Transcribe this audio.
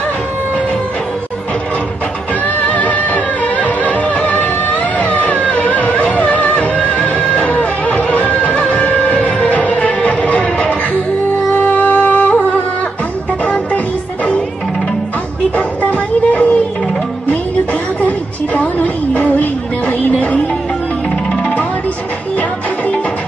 అంతకాంతని సతి అగ్నితప్తమైనది, నేను త్యాగమిచ్చి తాను నీలో లీనమైనది. ఆదిశక్తి ఆకృతి.